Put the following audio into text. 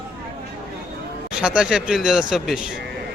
27 April 2024।